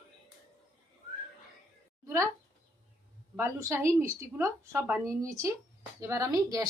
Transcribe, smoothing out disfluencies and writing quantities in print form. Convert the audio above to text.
বন্ধুরা, বালুশাহী মিষ্টিগুলো সব বানিয়ে নিয়েছি। এবার আমি গ্যাস।